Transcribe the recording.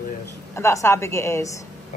And that's how big it is.